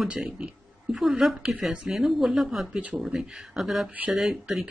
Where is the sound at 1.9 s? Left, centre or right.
Centre.